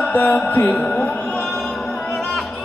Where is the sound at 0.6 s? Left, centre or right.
Centre.